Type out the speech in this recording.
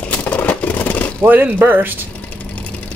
Well, it didn't burst.